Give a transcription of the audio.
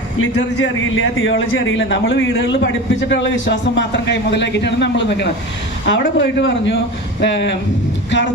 Liturgy അറിയില്ല, theology അറിയില്ല. നമ്മൾ വീടുകളിൽ പഠിപ്പിച്ചിട്ടുള്ള വിശ്വാസം മാത്രം കൈമുതലാക്കിയിട്ടാണ് നമ്മൾ നിൽക്കുന്നത്. അവിടെ പോയിട്ട് പറഞ്ഞു,